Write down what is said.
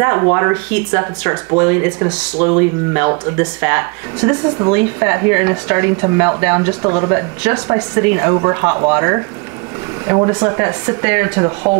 That water heats up and starts boiling, it's going to slowly melt this fat. So this is the leaf fat here, and it's starting to melt down just a little bit just by sitting over hot water. And we'll just let that sit there until the whole